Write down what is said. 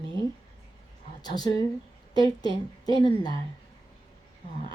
젖을 떼는 날.